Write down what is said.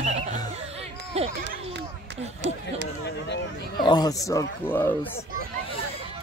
Oh, so close.